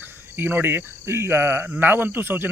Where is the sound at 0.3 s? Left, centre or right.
Right.